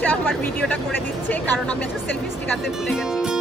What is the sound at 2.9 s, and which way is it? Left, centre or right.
Speech, centre.